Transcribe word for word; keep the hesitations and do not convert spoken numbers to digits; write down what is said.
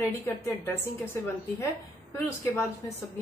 Ready करते हैं, dressing कैसे बनती है, फिर उसके बाद उसमें सब्जियां।